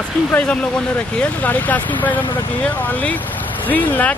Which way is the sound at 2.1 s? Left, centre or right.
Left.